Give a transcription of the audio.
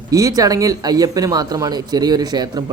ഈ ചടങ്ങിൽ അയ്യപ്പന് മാത്രമാണ് ചെറിയൊരു ക്ഷേത്രം.